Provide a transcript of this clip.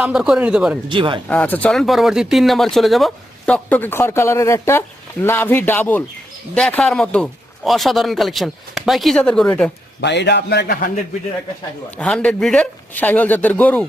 দাম দর করে নিতে পারেন। জি ভাই। আচ্ছা, চলেন পরবর্তী 3 নাম্বার চলে যাব। টকটকে খড় কালারের একটা নাভি ডাবল, দেখার মতো অসাধারণ কালেকশন। ভাই, কি জাতের গরু এটা? ভাই, এটা আপনার একটা 100 ব্রিডের একটা শাহিওয়াল। 100 ব্রিডের শাহিওয়াল জাতের গরু।